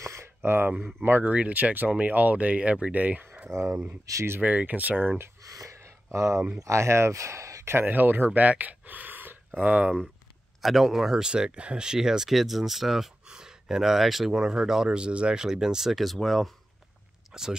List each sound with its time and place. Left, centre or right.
0.0 s a sound: right
0.7 s speech: centre
1.0 s speech: right
3.4 s speech: right
4.0 s speech: right
4.4 s speech: right
5.4 s a sound: right
6.6 s speech: right
7.7 s speech: right
10.6 s speech: centre
17.3 s speech: centre